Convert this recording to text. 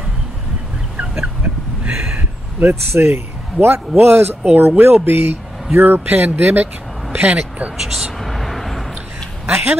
Let's see. What was or will be your pandemic panic purchase? I haven't.